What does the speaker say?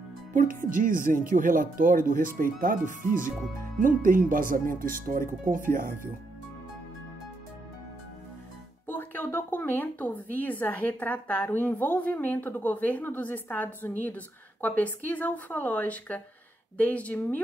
Por que dizem que o relatório do respeitado físico não tem embasamento histórico confiável? Porque o documento visa retratar o envolvimento do governo dos Estados Unidos com a pesquisa ufológica desde